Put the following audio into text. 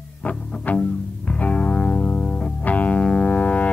(no speech)